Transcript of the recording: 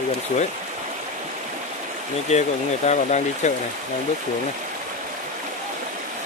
Gần suối. Bên kia cũng người ta còn đang đi chợ này, đang bước xuống này.